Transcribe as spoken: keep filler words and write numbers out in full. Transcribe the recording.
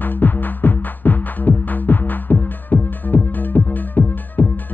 (no speech)